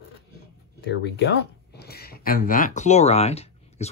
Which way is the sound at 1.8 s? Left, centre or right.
Left.